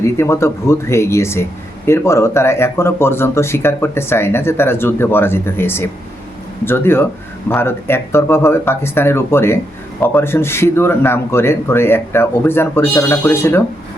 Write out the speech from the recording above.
রীতিমতো ভূত হয়ে গিয়েছে। এরপরও তারা এখনও পর্যন্ত স্বীকার করতে চায় না যে তারা যুদ্ধে পরাজিত হয়েছে। যদিও ভারত একতরফাভাবে পাকিস্তানের উপরে অপারেশন সিঁদুর নাম করে করে একটা অভিযান পরিচালনা করেছিল।